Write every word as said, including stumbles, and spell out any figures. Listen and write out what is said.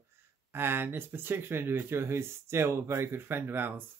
And this particular individual, who's still a very good friend of ours,